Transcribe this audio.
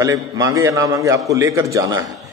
भले मांगे या ना मांगे, आपको लेकर जाना है।